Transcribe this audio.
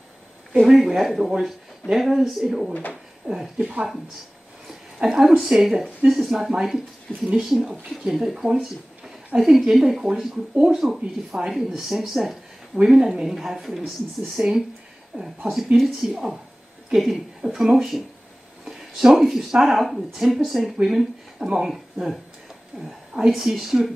Everywhere, at all levels, in all departments. And I would say that this is not my definition of gender equality. I think gender equality could also be defined in the sense that women and men have, for instance, the same possibility of getting a promotion. So if you start out with 10% women among the IT students,